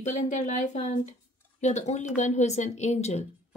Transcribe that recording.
People in their life, and you're the only one who is an angel.